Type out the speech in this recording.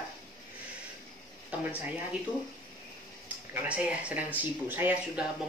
teman saya gitu. Karena saya sedang sibuk, saya sudah.